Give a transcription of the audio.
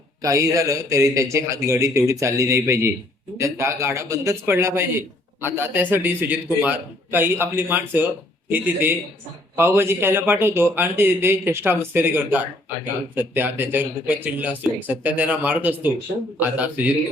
काही झालं तरी त्यांची हातगाडी तेवढी चालली नाही पाहिजे, त्यांचा गाडा बंदच पडला पाहिजे. आता त्यासाठी सुजित कुमार काही आपली माणसं ही तिथे पावभाजी खायला पाठवतो आणि ते तिथे चेष्टा मस्करी करतात. आता सत्या त्याच्यावर खूपच चिडला असतो. सत्या त्यांना मारत असतो. आता सुजित.